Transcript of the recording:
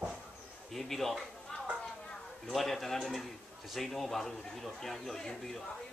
ရေးပြီးတော့ လိုအပ်တဲ့ တန်ခါတမီ တစိမ့်တော့ဘာလို့ တပည့်တော်ပြန်ပြီးတော့ယူပြီးတော့။